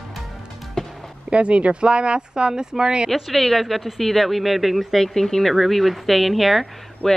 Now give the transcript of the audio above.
You guys need your fly masks on this morning. Yesterday you guys got to see that we made a big mistake thinking that Ruby would stay in here